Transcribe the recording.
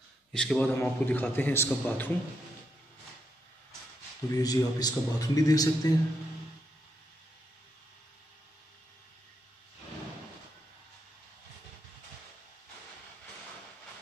इसके बाद हम आपको दिखाते हैं इसका बाथरूम। तो व्यूअर्स ये आप इसका बाथरूम भी देख सकते हैं।